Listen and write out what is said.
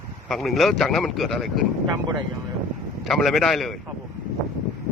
พักหนึ่งแล้วจากนั้นมันเกิดอะไรขึ้น จำบ่ได้ยังเลย จำอะไรไม่ได้เลย ครับผม